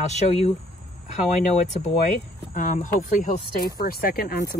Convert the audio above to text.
I'll show you how I know it's a boy. Hopefully he'll stay for a second on some.